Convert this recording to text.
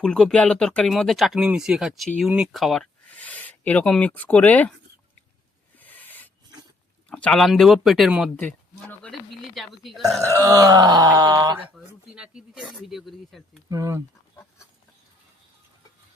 ফুলকপি আলু তরকারির মধ্যে চাটনি মিশিয়ে খাচ্ছি, ইউনিক খাবার। এরকম মিক্স করে চালান দেবো পেটের মধ্যে। মনে করে বিলি যাবে কি করে, দেখো, রুটি নাকি দিচ্ছে, ভিডিও করে ছাড়ছে। হুম।